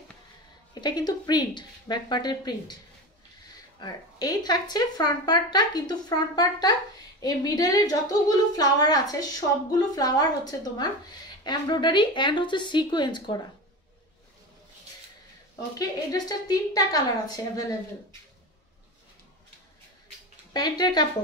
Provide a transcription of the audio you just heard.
এটা কিন্তু print, back পার্টের প্রিন্ট। আর এই থাকছে ফ্রন্ট পার্টটা, কিন্তু ফ্রন্ট পার্টটা এই মিডলের যতগুলো ফ্লাওয়ার আছে সবগুলো ফ্লাওয়ার হচ্ছে তোমার এমব্রয়ডারি অ্যান্ড হচ্ছে সিকোয়েন্স করা। ওকে, এই ড্রেসটার তিনটা কালার আছে অ্যাভেলেবেল। প্যান্টের কাপড়।